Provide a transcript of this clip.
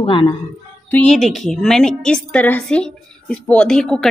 उगाना है। तो ये देखिए, मैंने इस तरह से इस पौधे को।